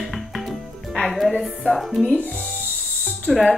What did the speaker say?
Agora é só misturar.